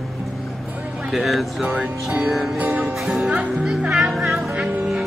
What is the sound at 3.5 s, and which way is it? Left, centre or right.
Music, centre.